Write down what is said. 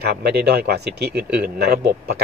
ครับไม่ได้ด้อยกว่าสิทธิอื่นๆในระบบประกัน